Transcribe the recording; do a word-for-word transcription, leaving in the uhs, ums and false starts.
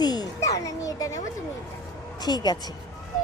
তাহলে আমি এটা নেবো, তুমি এটা। ঠিক আছে।